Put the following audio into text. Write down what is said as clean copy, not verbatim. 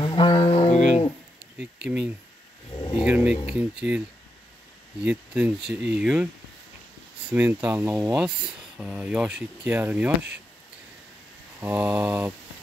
Bugun 2022 yil 7 iyul, simental novvos, yoshi 2,5 yosh. Hop.